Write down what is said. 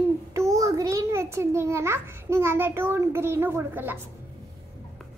2 green வச்சுருந்தீங்கன்னா நீங்கள் அந்த 2 க்ரீனும் கொடுக்கலாம்.